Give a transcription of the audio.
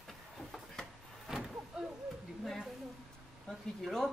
哎呦，厉害啊！啊，提起咯。